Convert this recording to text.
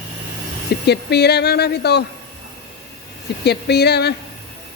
17 ปีได้มั้งนะพี่โต17 ปีได้ไหม?